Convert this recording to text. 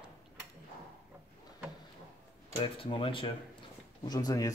Tak jak w tym momencie urządzenie jest.